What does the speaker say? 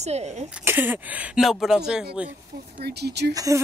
No, but I'm seriously. Fourth grade teacher.